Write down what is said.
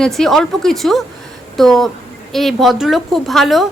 অল্প কিছু। তো এই ভদ্রলোক খুব ভালো।